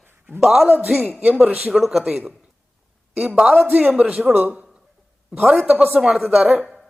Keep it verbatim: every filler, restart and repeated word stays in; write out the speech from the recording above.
ಬಾಲಧಿ ಎಂಬ ಋಷಿಗಳು ಕತೆ ಇದು. ಈ ಬಾಲಧಿ ಎಂಬ ಋಷಿಗಳು ಭಾರಿ ತಪಸ್ಸು ಮಾಡ್ತಿದ್ದಾರೆ.